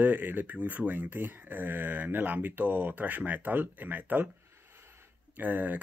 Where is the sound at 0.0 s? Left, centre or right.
Right.